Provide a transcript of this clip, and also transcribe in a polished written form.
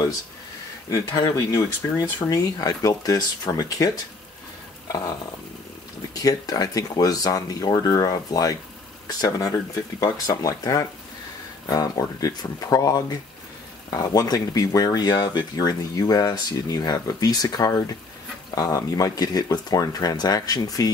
Was an entirely new experience for me. I built this from a kit. The kit, I think, was on the order of like 750 bucks, something like that. Ordered it from Prague. One thing to be wary of if you're in the U.S. and you have a Visa card, you might get hit with foreign transaction fee.